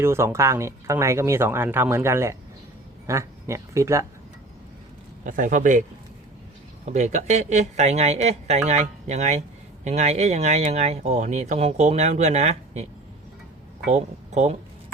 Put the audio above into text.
ดูสองข้างนี้ข้างในก็มีสองอันทำเหมือนกันแหละ นะเนี่ยฟิตละ ใส่ผ้าเบรก ผ้าเบรกก็เอ๊ะเอ๊ะใส่ไงเอ๊ะใส่ไงยังไงยังไงเอ๊ะยังไงยังไงโอ้นี่ต้องโค้งๆนะเพื่อนๆนะนี่ โค้งโค้ง